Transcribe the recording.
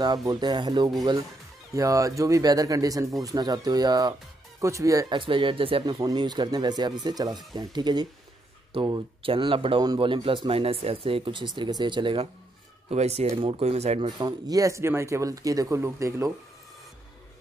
आप बोलते हैं हेलो गूगल, या जो भी वेदर कंडीशन पूछना चाहते हो या कुछ भी XYZ जैसे अपने फ़ोन में यूज़ करते हैं वैसे आप इसे चला सकते हैं, ठीक है जी। तो channel up down, volume plus minus, ऐसे कुछ इस तरीके से चलेगा। तो भाई ये रिमोट को भी मैं साइड में रखता हूँ। ये HDMI cable की देखो लुक देख लो।